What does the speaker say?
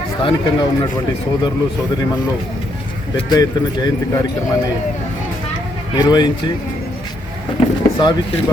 స్థానికంగా ఉన్నటువంటి సోదరులు సోదరీమణులు పెద్ద ఎత్తున జయంతి కార్యక్రమాన్ని నిర్వహించి సావిత్రిబాయి.